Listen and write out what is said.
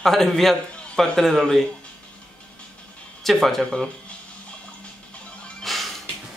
A reviat partenerul lui. Ce face acolo?